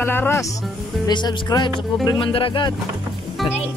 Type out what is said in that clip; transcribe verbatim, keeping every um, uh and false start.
Kalaras, please subscribe sa Pobreng Mandaragat.